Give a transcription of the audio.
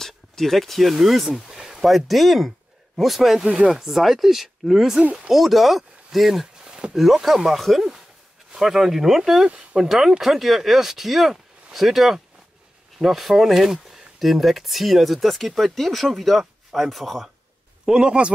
Direkt hier lösen. Bei dem muss man entweder seitlich lösen oder den locker machen. An die Nunte und dann könnt ihr erst hier, seht ihr, nach vorne hin den wegziehen. Also das geht bei dem schon wieder einfacher. Und noch was,